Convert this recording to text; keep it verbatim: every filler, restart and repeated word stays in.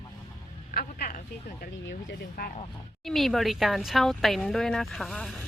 เอาประกาศเอาสิส่วนจะรีวิวพี่จะดึงป้ายออกค่ะ ที่มีบริการเช่าเต็นท์ด้วยนะคะ